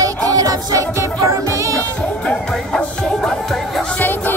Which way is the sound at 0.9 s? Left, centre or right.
Right.